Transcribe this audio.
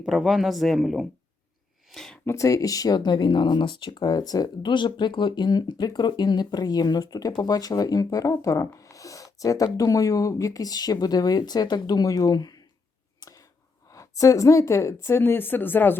Права на землю. Ну, це ще одна війна на нас чекає. Це дуже прикро і неприємно. Тут я побачила імператора. Це, я так думаю, якийсь ще буде. Це, я так думаю, це, знаєте, це не зразу.